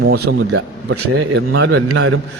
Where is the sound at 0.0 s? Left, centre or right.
Right.